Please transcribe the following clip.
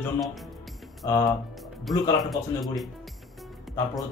জন্য ব্লু কালারটা পছন্দ করি। তারপর।